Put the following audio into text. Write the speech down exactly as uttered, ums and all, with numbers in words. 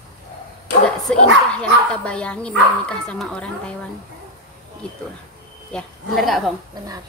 Nggak seindah yang kita bayangin menikah sama orang Taiwan gitu lah. Ya, benar nggak, Bang? Benar.